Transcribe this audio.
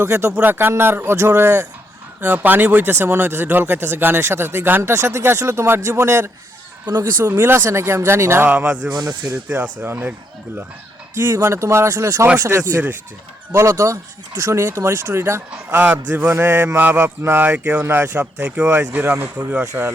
চোখে তো পুরা কান্নার অঝরে পানি বইতেছে মনে হইতেছে, ঢলকাইতেছে গানের সাথে সাথে। এই গানটার সাথে কি আসলে তোমার জীবনের কোনো কিছু মিল আছে নাকি আমি জানি না। হ্যাঁ, আমার জীবনে স্মৃতি আছে অনেকগুলো। কি মানে তোমার আসলে সমস্যাটা কষ্টের কি সৃষ্টি। বলো তো একটু শুনি তোমার স্টোরিটা। আর জীবনে মা বাপ নাই, কেউ নাই, সব থেকেও আজকের আমি খুবই অসহায়।